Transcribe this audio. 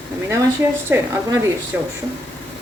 মিনামাসি আসছে, আলপনা দিয়ে এসছে অবশ্য।